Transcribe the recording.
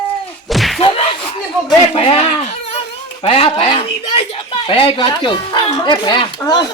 એ ભયા, ભયા, ભયા, ભયા, એક વાત કહું. એ ભયા.